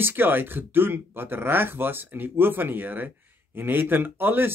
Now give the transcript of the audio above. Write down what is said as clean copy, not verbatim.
Hiskia het gedoen wat reg was in die oë van die Here en het in alles